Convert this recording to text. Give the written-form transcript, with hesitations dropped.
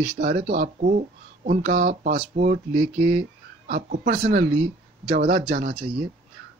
रिश्तेदार है तो आपको उनका पासपोर्ट लेके आपको पर्सनली जवाज़ात जाना चाहिए।